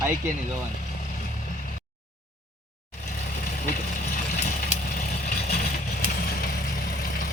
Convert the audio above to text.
આઈ કે નહીં જોવાની.